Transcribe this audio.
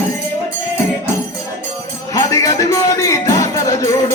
అదిగదిగో నీ జాతర చూడు.